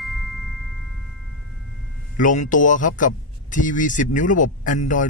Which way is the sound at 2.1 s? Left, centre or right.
Left.